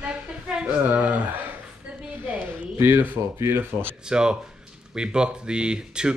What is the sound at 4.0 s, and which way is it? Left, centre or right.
Speech, centre.